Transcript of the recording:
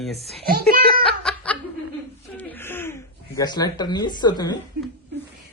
নিয়ে এসছি। গ্যাস লাইটটা নিয়ে এসছো তুমি?